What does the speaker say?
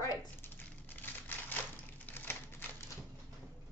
Right.